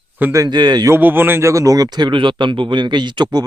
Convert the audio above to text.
근데 이제 요 부분은 이제 그 농협 퇴비로 줬던 부분이니까 이쪽 부분.